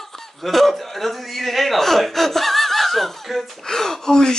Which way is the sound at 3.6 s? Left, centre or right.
Centre.